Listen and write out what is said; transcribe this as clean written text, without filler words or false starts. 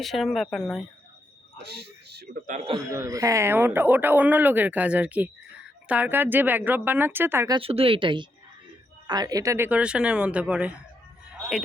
সেরকম ব্যাপার নয়। ওটা তার কাজ নয়। হ্যাঁ, ওটা অন্য লোকের কাজ আর কি। তার কাজ যে ব্যাকড্রপ বানাচ্ছে তার কাজ শুধু এইটাই, আর এটা ডেকোরেশনের মধ্যে পড়ে। এটা।